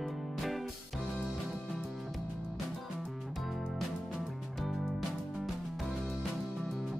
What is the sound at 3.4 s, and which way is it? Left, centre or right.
Music, centre.